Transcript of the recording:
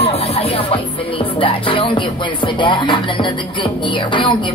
I got wife in these thoughts. You don't get wins for that. I'm having another good year. We don't give.